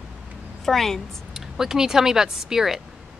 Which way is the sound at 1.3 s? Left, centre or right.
Centre.